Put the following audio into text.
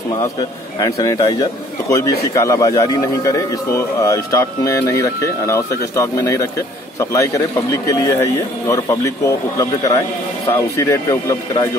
Mask, hand sanitiser, तो कोई भी इसकी कालाबाजारी नहीं करे, इसको स्टॉक में नहीं रखे, अनावश्यक स्टॉक में नहीं रखे, सप्लाई करे, पब्लिक के लिए है ये, और पब्लिक को उपलब्ध कराए, उसी रेट पे उपलब्ध कराए। जो।